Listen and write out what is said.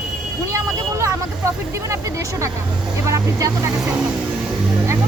উনি আমাকে বললো, আমাকে প্রফিট দিবেন আপনি 150 টাকা, এবার আপনি যত টাকা সেল করেন। এখন।